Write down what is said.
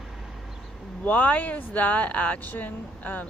Why is that action